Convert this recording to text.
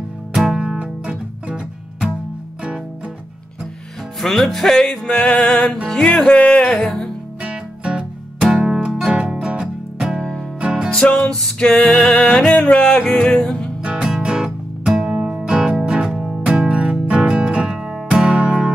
From the pavement you had torn skin and ragged.